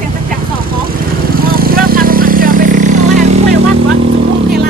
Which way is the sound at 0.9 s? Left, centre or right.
Right.